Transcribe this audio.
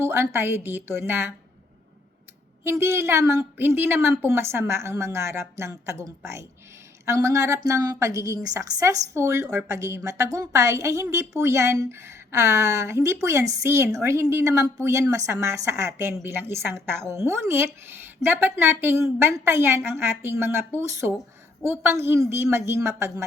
Tayo dito na hindi naman po masama ang mangarap ng tagumpay. Ang mangarap ng pagiging successful or pagiging matagumpay ay hindi po yan sin or hindi naman po yan masama sa atin bilang isang tao. Ngunit dapat nating bantayan ang ating mga puso upang hindi maging mapagmataas.